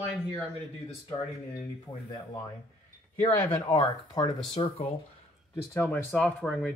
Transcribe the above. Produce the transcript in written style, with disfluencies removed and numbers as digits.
Line here, I'm going to do the starting and ending point of that line. Here I have an arc, part of a circle. Just tell my software I'm going